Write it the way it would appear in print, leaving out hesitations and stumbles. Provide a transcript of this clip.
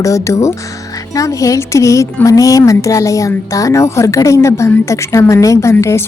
ಕೊಡೋದು. ನಾವು ಹೇಳ್ತೀವಿ ಮನೆ ಮಂತ್ರಾಲಯ ಅಂತ. ನಾವು ಹೊರಗಡೆಯಿಂದ ಬಂದ ತಕ್ಷಣ ಮನೆಗೆ ಬಂದರೆ.